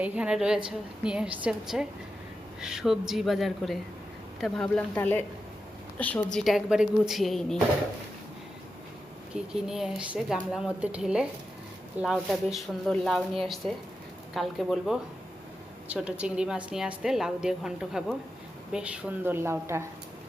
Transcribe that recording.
এখানে রয়েছে, নিয়ে এসছে হচ্ছে সবজি বাজার করে। তা ভাবলাম তাহলে সবজিটা একবারে গুছিয়েই নিই। কী কী নিয়ে এসছে গামলার মধ্যে ঢেলে। লাউটা বেশ সুন্দর লাউ নিয়ে এসছে। কালকে বলবো ছোট চিংড়ি মাছ নিয়ে আসতে, লাউ দিয়ে ঘন্ট খাবো। বেশ সুন্দর লাউটা।